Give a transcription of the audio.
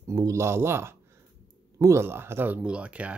Moolala. Moolala. I thought it was Moolah Cash.